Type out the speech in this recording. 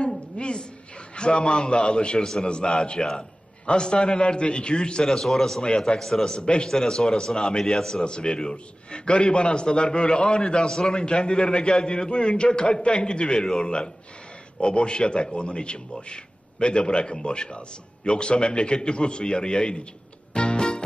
Biz... Zamanla alışırsınız Naciye Hanım. Hastanelerde 2-3 sene sonrasına yatak sırası, 5 sene sonrasına ameliyat sırası veriyoruz. Gariban hastalar böyle aniden sıranın kendilerine geldiğini duyunca kalpten gidiveriyorlar. O boş yatak onun için boş. Ve de bırakın boş kalsın. Yoksa memleket nüfusu yarıya inecek.